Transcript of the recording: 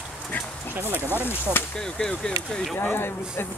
Ze zijn wel lekker warm die stappen. Oké. Ja, je moet even.